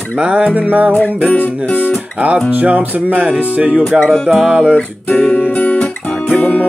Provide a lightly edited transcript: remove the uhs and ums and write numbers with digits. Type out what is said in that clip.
Minding my own business. Out jumps a man, he say, you got a dollar today. I give him a